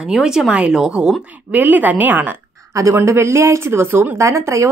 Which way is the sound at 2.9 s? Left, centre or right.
Right.